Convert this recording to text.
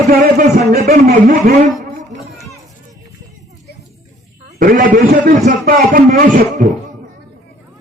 कर्मचाऱ्याचं संघटन मजबूत होईल तर या देशातील सत्ता आपण मिळवू शकतो.